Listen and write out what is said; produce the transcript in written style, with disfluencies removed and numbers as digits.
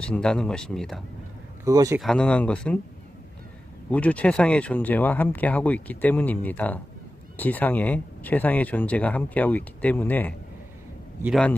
진다는 것입니다. 그것이 가능한 것은 우주 최상의 존재와 함께하고 있기 때문입니다. 지상의 최상의 존재가 함께하고 있기 때문에 이러한